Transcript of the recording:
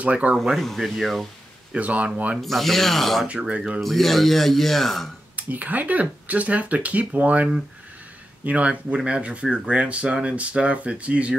Like our wedding video is on one. Not that we watch it regularly. Yeah. You kind of just have to keep one. You know, I would imagine for your grandson and stuff, it's easier.